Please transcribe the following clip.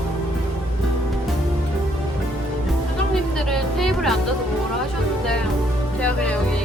사장님들은 테이블에 앉아서 먹으라 하셨는데 제가 그냥 여기.